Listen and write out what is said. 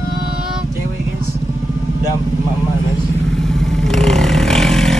Cewek guys. Udah emak-emak guys.